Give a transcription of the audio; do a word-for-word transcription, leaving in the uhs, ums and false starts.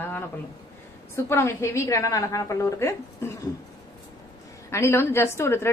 அழகான பல்லு சூப்பரா உங்களுக்கு ஹெவி கிராண்டான அழகான பல்லு இருக்கு. அண்ட் இதுல வந்து ஜஸ்ட் ஒரு த்ரெட்.